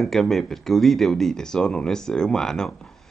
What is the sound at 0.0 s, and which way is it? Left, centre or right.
Speech, centre.